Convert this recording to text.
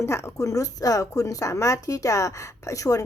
คุณสามารถที่จะชวน